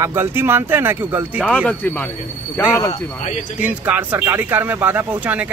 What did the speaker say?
आप गलती मानते हैं ना कि गलती क्या गलती मानेंगे? क्या गलती मानेंगे? तीन कार सरकारी कार में बाधा पहुंचाने का।